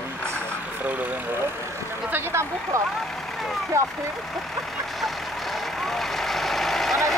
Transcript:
Víc offroadovým vozem. Něco ti tam buchlo. Já vím.